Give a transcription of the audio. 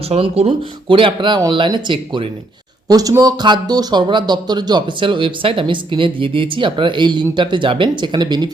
অনুসরণ করুন, করে আপনারা অনলাইনে চেক করে নিন। পশ্চিমবঙ্গ খাদ্য সরবরাহ দপ্তরের যে অফিসিয়াল ওয়েবসাইট আমি স্ক্রিনে দিয়ে দিয়েছি, আপনারা এই লিঙ্কটাতে যাবেন, সেখানে।